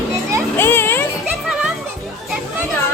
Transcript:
Dedi. Ee? İşte tamam dedi. Defne.